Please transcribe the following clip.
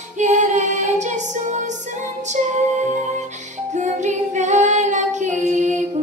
E rege sus în cer, când priveai la chipul.